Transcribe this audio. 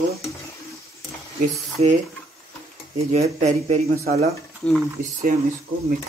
तो इससे ये जो है पेरी पेरी मसाला, इससे हम इसको मिक्स।